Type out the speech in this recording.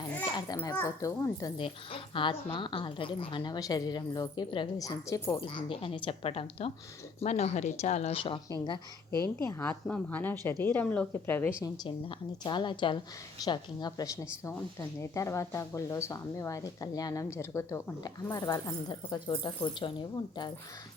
ఆయనకి అర్థమైపోతూ ఉంటుంది. ఆత్మ ఆల్రెడీ మానవ శరీరంలోకి ప్రవేశించిపోయింది అని చెప్పడంతో మనోహరి చాలా షాకింగ్గా, ఏంటి ఆత్మ మానవ శరీరంలోకి ప్రవేశించిందా అని చాలా చాలా షాకింగ్గా ప్రశ్నిస్తూ ఉంటుంది. తర్వాత గుళ్ళో స్వామివారి కళ్యాణం జరుగుతూ ఉంటే అమర్ వాళ్ళందరూ ఒక చోట కూర్చొని ఉంటారు.